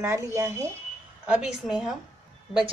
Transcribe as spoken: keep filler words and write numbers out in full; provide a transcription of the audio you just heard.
बना लिया है। अब इसमें हम बचा।